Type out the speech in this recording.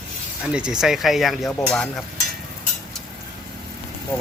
อันนี้สิใส่ไข่อย่างเดียวบ่หวานครับ